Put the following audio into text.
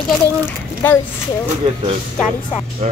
Getting those two. We'll get those two. Daddy said.